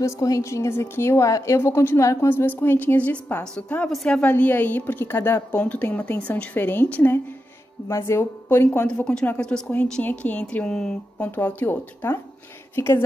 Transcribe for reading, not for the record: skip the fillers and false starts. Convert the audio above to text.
Duas correntinhas aqui, eu vou continuar com as duas correntinhas de espaço, tá? Você avalia aí, porque cada ponto tem uma tensão diferente, né? Mas eu, por enquanto, vou continuar com as duas correntinhas aqui entre um ponto alto e outro, tá? Fica